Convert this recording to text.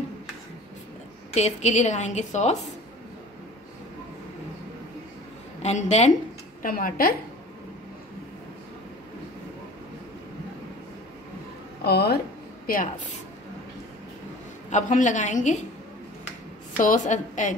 Test के लिए लगाएंगे sauce and then टमाटर और प्याज। अब हम लगाएंगे सॉस।